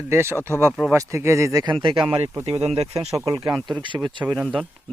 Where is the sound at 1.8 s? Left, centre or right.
Right.